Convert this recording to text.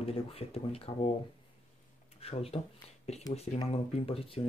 Delle cuffiette con il cavo sciolto, perché queste rimangono più in posizione.